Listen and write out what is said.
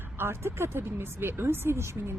Artık katabilmesi ve ön sevişmenin.